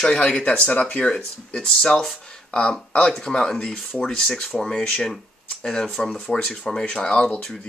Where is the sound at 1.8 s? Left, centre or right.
Centre.